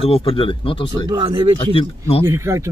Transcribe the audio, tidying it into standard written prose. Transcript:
To bylo v prdeli, no tam To byla největší, A tím, no. Mě říkali, to.